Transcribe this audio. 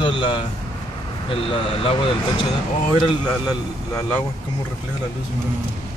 El agua del techo, ¿verdad? Oh, mira el agua, cómo refleja la luz.